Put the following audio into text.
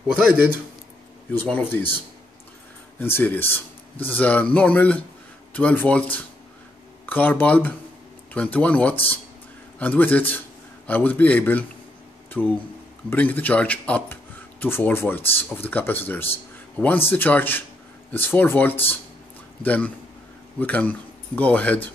What I did, use one of these in series. This is a normal 12 volt car bulb, 21 watts, and with it I would be able to bring the charge up to 4 volts of the capacitors. Once the charge is 4 volts, then we can go ahead.